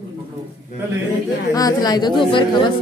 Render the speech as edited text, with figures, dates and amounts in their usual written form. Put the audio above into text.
हाथ लाई दो तू ऊपर खबर।